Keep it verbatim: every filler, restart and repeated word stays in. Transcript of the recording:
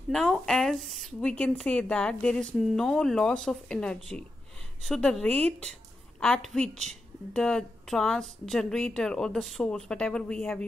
Now, as we can say that there is no loss of energy, so the rate at which the trans generator or the source, whatever we have.